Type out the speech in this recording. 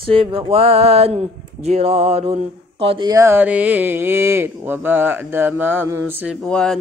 Wan jiradun qad yarid wa ba'da mansib.